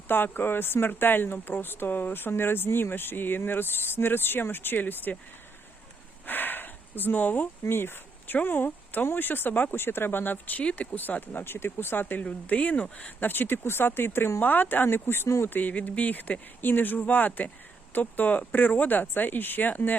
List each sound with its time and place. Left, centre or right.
0.1 s speech: left
6.2 s a sound: left
7.6 s speech: left
10.6 s speech: left
10.9 s speech: left